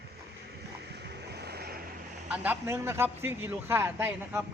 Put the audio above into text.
อันดับหนึ่งนะครับสิ่งที่ลูกค้าได้นะครับ